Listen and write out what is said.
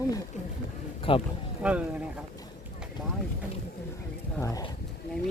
ครับ เออนะครับ ไป ใน